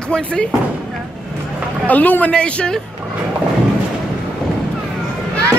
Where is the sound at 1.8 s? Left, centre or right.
Left.